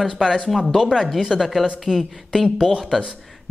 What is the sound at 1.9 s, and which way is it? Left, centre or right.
Speech, centre.